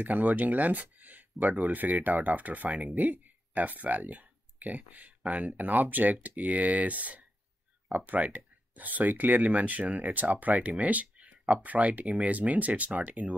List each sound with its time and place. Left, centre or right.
0.0 s speech: right